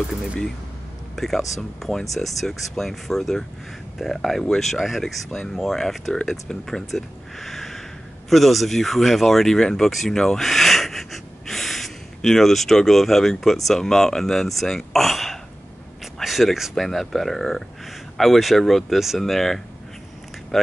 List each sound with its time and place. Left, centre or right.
1.1 s speech: centre